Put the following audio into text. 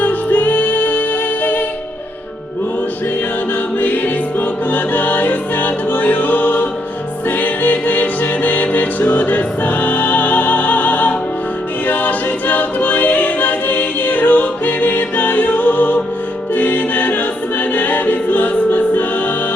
Завжди. Боже, я на милість покладаюся Твою, сильний ти чинити чудеса. Я життя в Твої надійні руки віддаю, ти не раз мене від зла спасав.